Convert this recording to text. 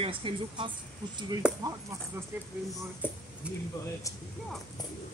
Das klingt so krass. Pushst du durch den Park, machst du das Gap nebenbei. Nebenbei. Ja.